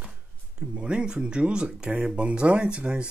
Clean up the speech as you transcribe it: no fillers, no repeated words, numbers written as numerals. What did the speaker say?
Good morning from Jules at Gaia Bonsai. Today's